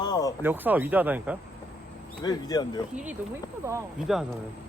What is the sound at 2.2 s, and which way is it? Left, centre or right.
Speech, centre.